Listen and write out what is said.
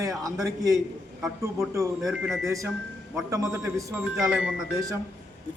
అందరికీ కట్టుబొట్టు నేర్పిన దేశం, మొట్టమొదటి విశ్వవిద్యాలయం ఉన్న దేశం.